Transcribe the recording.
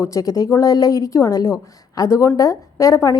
ഉച്ചക്കത്തേക്കുള്ളതെല്ലാം ഇരിക്കുവാണല്ലോ, അതുകൊണ്ട് വേറെ പണി.